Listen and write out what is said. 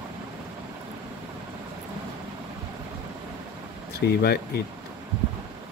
3 by 8.